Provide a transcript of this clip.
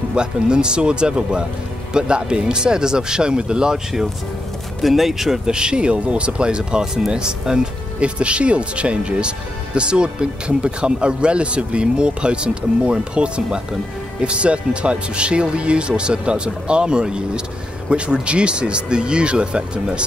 Weapon than swords ever were. But that being said, as I've shown with the large shields, the nature of the shield also plays a part in this, and if the shield changes, the sword can become a relatively more potent and more important weapon if certain types of shield are used or certain types of armour are used, which reduces the usual effectiveness.